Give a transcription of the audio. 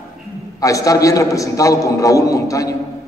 A estar bien representado con Raúl Montaño.